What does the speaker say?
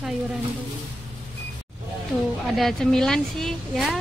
Sayuran tuh. Tuh ada cemilan sih ya.